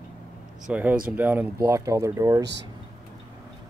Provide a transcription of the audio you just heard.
So I hosed them down and blocked all their doors.